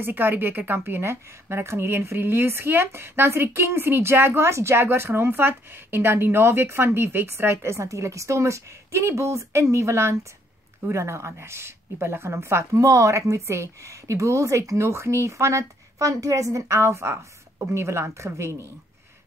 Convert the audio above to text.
Is die Curriebeker kampioene, maar ek gaan hierdie een vir die Leeu's gee. Dan is dit die Kings en die Jaguars. Die Jaguars gaan hom vat en dan die naweek van die wedstryd is natuurlik die Stormers teen die Bulls in Nuweland. Hoe dan nou anders? Die Bulle gaan hom vat. Maar ek moet sê, die Bulls het nog nie van 2011 af op Nuweland gewen nie.